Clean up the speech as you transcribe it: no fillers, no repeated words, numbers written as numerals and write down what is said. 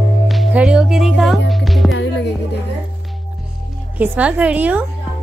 खड़ी होके दिखाओ, कितनी प्यारी लगेगी। देखिए किसवा खड़ी हो।